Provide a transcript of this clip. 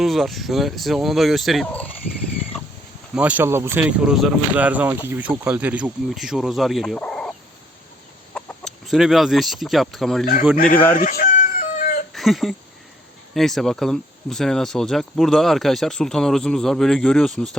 Var. Şunu size onu da göstereyim. Maşallah bu seneki horozlarımız da her zamanki gibi çok kaliteli, çok müthiş horozlar geliyor. Bu sene biraz değişiklik yaptık ama ligorinleri verdik. Neyse bakalım bu sene nasıl olacak. Burada arkadaşlar sultan horozumuz var. Böyle görüyorsunuz.